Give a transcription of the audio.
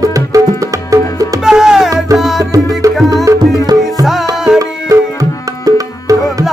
بیزار وکھاندی ساڑی۔